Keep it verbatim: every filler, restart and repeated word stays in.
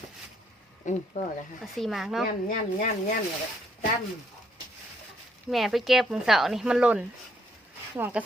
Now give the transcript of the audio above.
อืมก็แล้วฮะ เอาสี่หมากเนาะ ย่ำย่ำย่ำย่ำแล้วก็ตั้ม แม่ไปเก็บมื้อเช้านี่มันหล่นห่วงกระ